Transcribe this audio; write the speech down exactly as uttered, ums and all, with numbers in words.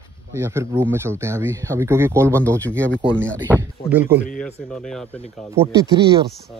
या फिर रूम में चलते हैं अभी अभी क्योंकि कॉल बंद हो चुकी है, अभी कॉल नहीं आ रही। बिल्कुल। थ्री इयर्स इन्होंने यहाँ पे निकाल। Forty three years.